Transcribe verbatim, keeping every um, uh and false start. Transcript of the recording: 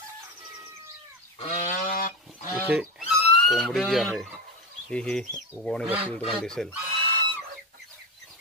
इथे कोंबडी जी आहे ही ही उभवणी बसलेली तुम्हाला दिसेल.